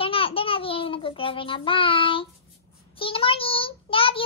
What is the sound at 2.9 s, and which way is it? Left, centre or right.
Child singing, left.